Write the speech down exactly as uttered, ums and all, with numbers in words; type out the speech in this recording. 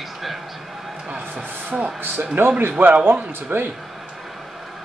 Oh, for fuck's sake. Nobody's where I want them to be.